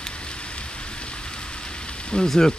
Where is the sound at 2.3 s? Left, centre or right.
Centre.